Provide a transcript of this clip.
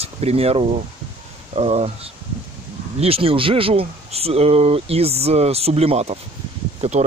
К примеру, лишнюю жижу из сублиматов, которые